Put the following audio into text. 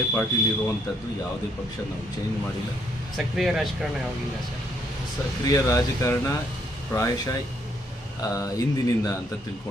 ಪಾರ್ಟಿಲಿರುವಂಥದ್ದು, ಯಾವುದೇ ಪಕ್ಷ ನಾವು ಚೇಂಜ್ ಮಾಡಿಲ್ಲ. ಸಕ್ರಿಯ ರಾಜಕಾರಣ ಯಾವಾಗಿಂದ ಸರ್? ಸಕ್ರಿಯ ರಾಜಕಾರಣ ಪ್ರಾಯಶಃ ಇಂದಿನಿಂದ ಅಂತ ತಿಳ್ಕೊಂಡು.